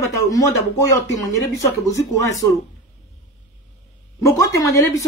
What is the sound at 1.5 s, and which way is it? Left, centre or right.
Speech, centre.